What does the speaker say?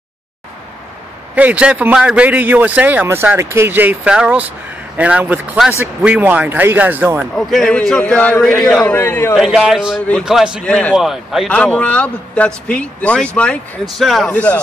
Hey, Jeff from iRadio USA. I'm inside of KJ Farrell's, and I'm with Classic Rewind. How you guys doing? Okay, what's up, guy? Radio. Hey guys, we're Classic Rewind. How you doing? I'm Rob. That's Pete. This Mike is Mike. And Sal. And this is